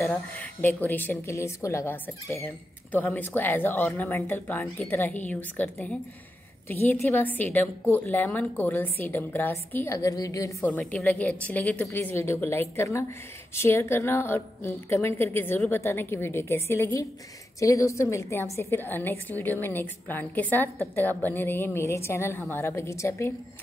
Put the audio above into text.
तरह डेकोरेशन के लिए इसको लगा सकते हैं। तो हम इसको as a ornamental plant की तरह ही यूज़ करते हैं। तो ये थी बात सीडम को lemon coral sedum grass की। अगर वीडियो इन्फॉर्मेटिव लगी, अच्छी लगी तो प्लीज़ वीडियो को लाइक करना, शेयर करना और कमेंट करके ज़रूर बताना कि वीडियो कैसी लगी। चलिए दोस्तों, मिलते हैं आपसे फिर नेक्स्ट वीडियो में नेक्स्ट प्लांट के साथ। तब तक आप बने रहिए मेरे चैनल हमारा बगीचा पे।